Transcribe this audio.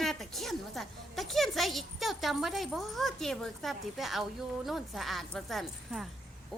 ตะเคียนว่าซั่นตะเคียนใส่อีกเจ้าจำบ่ได้บ่เจเบิกทรัพย์ที่ไปเอาอยู่โน่นสะอาดว่าซั่น ค่ะ โอ